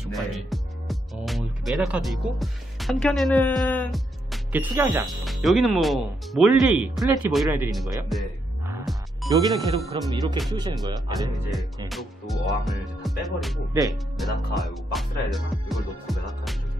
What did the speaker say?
족발이. 네. 이렇게 메다카도 있고 한편에는 이렇게 축양장. 여기는 뭐 몰리, 플래티 뭐 이런 애들이 있는 거예요? 네. 아, 여기는 계속 그럼 이렇게 키우시는 거예요? 아니면 이제 네. 그쪽도 어항을 이제 다 빼버리고 네. 메다카 이거 박스라 해야 되나? 이걸 놓고 메다카를 좀.